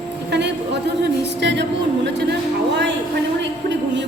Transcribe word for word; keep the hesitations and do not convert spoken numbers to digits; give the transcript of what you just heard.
এখানে অথচ নিচটায় যখন মনে হচ্ছে না হাওয়ায় এখানে মনে হয় এক্ষুনি ঘুমিয়ে।